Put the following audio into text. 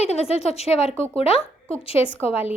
5 whistles వచ్చే వరకు కూడా కుక్ చేసుకోవాలి.